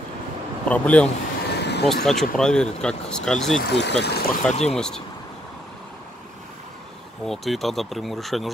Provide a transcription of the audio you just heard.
Проблем. Просто хочу проверить, как скользить будет, как проходимость. Вот, и тогда приму решение.